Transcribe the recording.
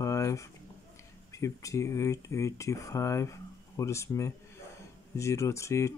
5 58 85 और इसमें 03।